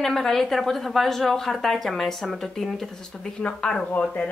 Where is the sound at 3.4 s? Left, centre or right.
Left.